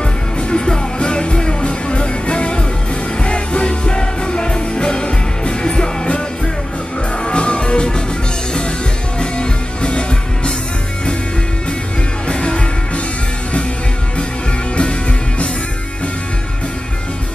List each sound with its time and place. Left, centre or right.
0.4 s music: left
7.2 s music: left
9.2 s music: left
12.3 s music: left
14.8 s music: left